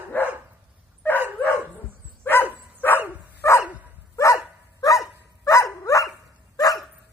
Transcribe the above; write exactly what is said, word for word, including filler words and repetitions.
(no speech)